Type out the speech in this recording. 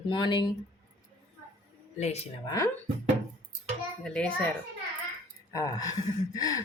Morning. లేచినవా? ఇంకా లేచారు.